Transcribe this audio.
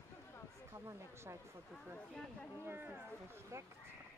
Das kann man nicht gescheit fotografieren, es ist versteckt.